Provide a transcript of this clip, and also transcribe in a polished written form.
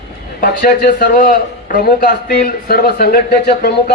पक्षाचे सर्व प्रमुख असतील, सर्व संघटनेचे प्रमुख.